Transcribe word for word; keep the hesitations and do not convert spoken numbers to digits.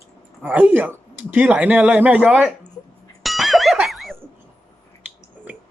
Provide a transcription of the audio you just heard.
ไอ้เหี้ยขี้ไหลแน่เลยแม่ย้อย